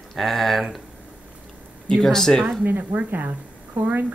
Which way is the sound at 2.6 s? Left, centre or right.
Right.